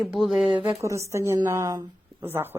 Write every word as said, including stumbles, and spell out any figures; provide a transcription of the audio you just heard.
Були використані на заході.